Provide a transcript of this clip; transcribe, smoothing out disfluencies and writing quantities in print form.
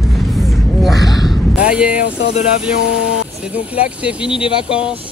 Ça y est, on sort de l'avion. C'est donc là que c'est fini les vacances.